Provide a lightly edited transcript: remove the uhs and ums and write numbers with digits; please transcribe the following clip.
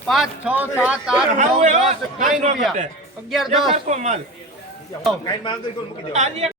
5, 6, 7, 8, 9, 10, 10 રૂપિયા, 11, 10. માલ.